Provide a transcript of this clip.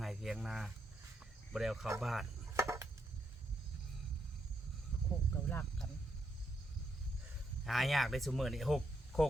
ໄຮ່ຖຽງນາ ບໍ່ໄດ້ເອົາເຂົ້າบ้าน โคกเกาลักกัน หายากได้ซุมื้อนี้หกโค